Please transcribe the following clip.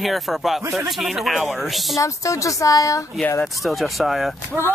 Here for about 13 hours. And I'm still Josiah. Yeah, that's still Josiah.